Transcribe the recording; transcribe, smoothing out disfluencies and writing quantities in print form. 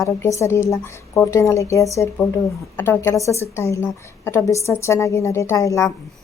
ಆರೋಗ್ಯ ಸರಿ ಇಲ್ಲ, ಕೋರ್ಟಿನಲ್ಲಿ ಕೇಸ್ ಇರ್ಬೋದು, ಅಥವಾ ಕೆಲಸ ಸಿಗ್ತಾ ಇಲ್ಲ, ಅಥವಾ ಬಿಸ್ನೆಸ್ ಚೆನ್ನಾಗಿ ನಡೀತಾ ಇಲ್ಲ.